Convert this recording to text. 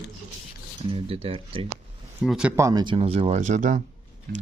Ну, DDR3. Ну, це пам'яті називається, да?